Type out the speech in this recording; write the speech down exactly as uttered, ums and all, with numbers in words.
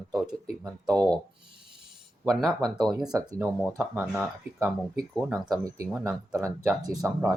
โตชุติมันโต วัณณวันโตยสัสสิโนโมทมานาอภิกามุงภิกขุนังสมิติงวนังตรัญจะสิสังรา